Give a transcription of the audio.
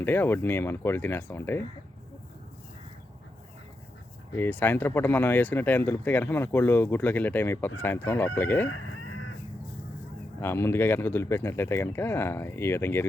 ఉంటాయి. ఆ వడ్ని మన కోళ్ళు తినేస్తూ ఉంటాయి. ఈ సాయంత్రం పూట మనం వేసుకునే టైం దులిపితే కనుక మన కోళ్ళు గుట్లోకి వెళ్ళే టైం అయిపోతుంది సాయంత్రం లోపలికి. ముందుగా కనుక దులిపేసినట్లయితే కనుక ఈ విధంగా.